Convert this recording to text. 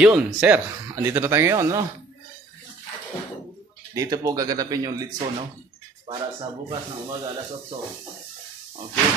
Yun, sir. Andito na tayo ngayon, no? Dito po gaganapin yung litson, no? Para sa bukas ng umaga, alas 8. Okay.